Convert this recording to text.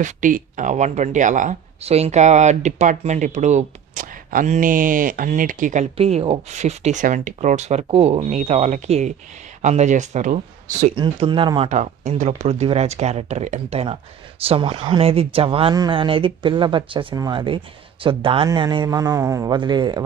50, 120 అలా. సో ఇంకా డిపార్ట్మెంట్ ఇప్పుడు అన్నిటికీ కలిపి ఒక 50-70 క్రోర్స్ వరకు మిగతా వాళ్ళకి అందజేస్తారు. సో ఇంత ఉందన్నమాట ఇందులో పృథ్వీరాజ్ క్యారెక్టర్ ఎంతైనా. సో మనం అనేది జవాన్ అనేది పిల్ల బచ్చ సినిమా అది. సో దాన్ని అనేది మనం.